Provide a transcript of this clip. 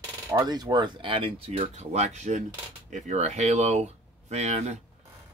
Are these worth adding to your collection if you're a Halo fan?